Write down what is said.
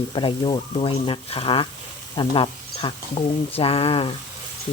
ประโยชน์ด้วยนะคะสำหรับผักบุ้งจ้า